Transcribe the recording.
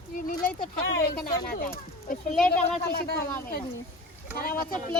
নিলেই তো ঠাকুর এখানে আনা যায়। প্লেট আমার কিছু কমাবে না। সারা বছর।